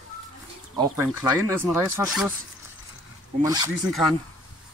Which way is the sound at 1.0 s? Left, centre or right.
Centre.